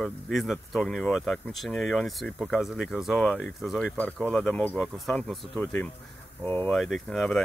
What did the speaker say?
iznad tog nivoa takmičenja i oni su i pokazali kroz ovih par kola da mogu, a konstantno su tu u timu, da ih ne nabrajam.